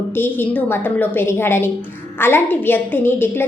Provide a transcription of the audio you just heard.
పుట్టి హిందూ మతంలో పెరిగాడని, అలాంటి వ్యక్తిని.